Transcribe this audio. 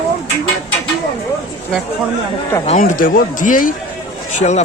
প্ল্যাটফর্মে আরেকটা রাউন্ড দেবো, দিয়েই শিয়ালদা।